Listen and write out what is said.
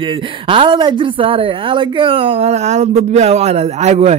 Haaladaa jir saaray haalad dad miyaa waxaan caag waay.